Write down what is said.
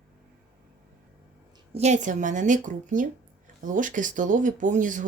Яйця в мене не крупні, ложки столові повні з.